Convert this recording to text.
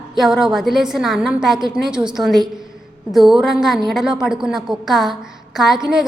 ఎవరో వదిలేసిన అన్నం ప్యాకెట్నే చూస్తుంది. దూరంగా నీడలో పడుకున్న కుక్క కాకినే.